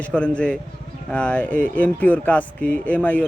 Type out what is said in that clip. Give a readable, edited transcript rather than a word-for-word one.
করেন যে এমপিওর কাজ কি, এমআইওর।